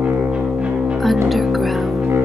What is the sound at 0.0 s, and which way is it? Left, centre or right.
Music, right.